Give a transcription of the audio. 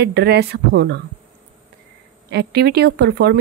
Dress up होना। Activity of performing.